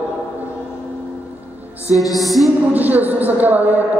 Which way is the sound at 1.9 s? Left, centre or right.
Centre.